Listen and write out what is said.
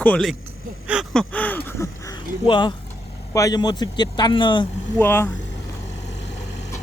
โคเหล็ก วัว กว่าจะหมด 17 ตันเนอะวัว